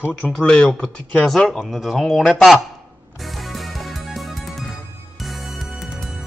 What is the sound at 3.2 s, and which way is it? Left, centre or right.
Music, centre.